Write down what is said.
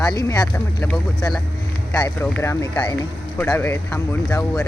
आली मी आता, म्हटलं बघू चला काय प्रोग्राम आहे काय नाही, थोडा वेळ थांबून जाऊ. वर.